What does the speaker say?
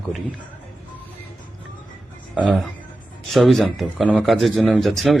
করি, সবই জানতো, কারণ আমার কাজের জন্য আমি যাচ্ছিলাম।